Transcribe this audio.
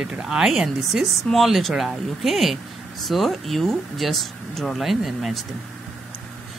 Letter I and this is small letter I. Okay, so you just draw line and match them.